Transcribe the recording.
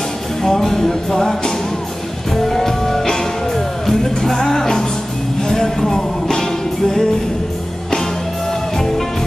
Are in their boxes, and the clouds have gone to bed.